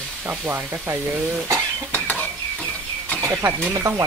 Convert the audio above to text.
ชอบหวานก็ใส่เยอะ แต่ผัดนี้มันต้องหวาน